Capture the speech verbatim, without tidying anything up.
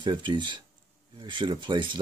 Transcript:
fifties. I should have placed it.